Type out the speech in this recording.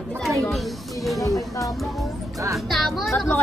Tama. Tatlo.